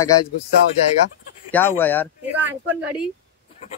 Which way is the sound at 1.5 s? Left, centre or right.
Centre.